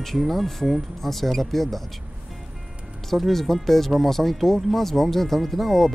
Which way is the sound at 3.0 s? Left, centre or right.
Centre.